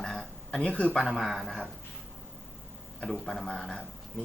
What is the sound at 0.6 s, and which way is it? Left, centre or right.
Speech, left.